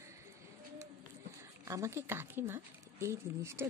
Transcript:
আমাকে কাকিমা এই জিনিসটা।